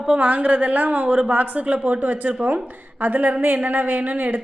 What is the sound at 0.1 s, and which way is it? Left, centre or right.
A woman's voice, right.